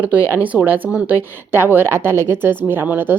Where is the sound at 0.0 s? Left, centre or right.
Centre.